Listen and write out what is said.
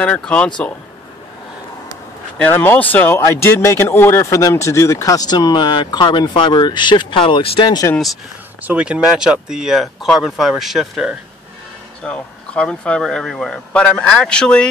Center console. And I did make an order for them to do the custom carbon fiber shift paddle extensions so we can match up the carbon fiber shifter. So, carbon fiber everywhere. But I'm actually